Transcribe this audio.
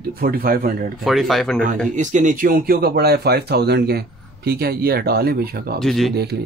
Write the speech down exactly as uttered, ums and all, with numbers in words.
Forty five hundred. Forty five hundred. हाँ जी, इसके नीचे ओंक्यो का पड़ा है फाइव थाउजेंड के, ठीक है। ये हटा लें बेशक आप, जी जी। देख लें।